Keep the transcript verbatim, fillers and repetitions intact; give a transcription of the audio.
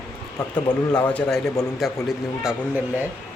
फक्त बलून लावायचे राहिले, बलून त्या खोलीत नेऊन टाकून दिले आहे.